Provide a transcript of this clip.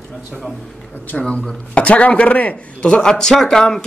अच्छा काम कर रहे हैं। तो सर अच्छा काम।